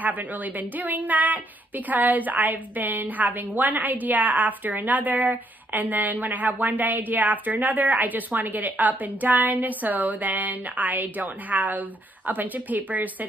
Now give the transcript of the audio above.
Haven't really been doing that because I've been having one idea after another, and then when I have one idea after another, I just want to get it up and done, so then I don't have a bunch of papers sitting.